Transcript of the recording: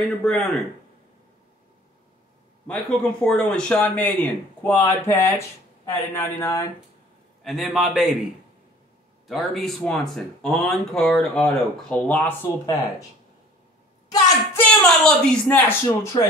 Brandon Browner. Michael Conforto and Sean Mannion. Quad patch, added 99. And then my baby, Darby Swanson, on-card auto, colossal patch. God damn, I love these National Treasures.